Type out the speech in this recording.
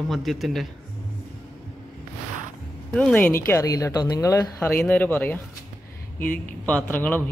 മദ്യത്തിന്റെ ഇതൊന്നും എനിക്കറിയില്ല കേട്ടോ, നിങ്ങൾ അറിയുന്നവർ പറയാം. ഈ പാത്രങ്ങളും.